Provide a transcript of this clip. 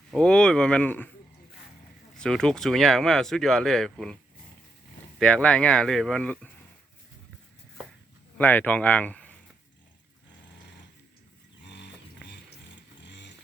โอ้ยบ่แม่น สู้ทุกข์สู้ยากมาสุดยอดเลยพุ่น แตกลายง่าเลยมัน ลายทองอ่าง